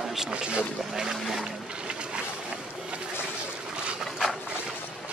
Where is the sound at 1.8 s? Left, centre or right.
Right.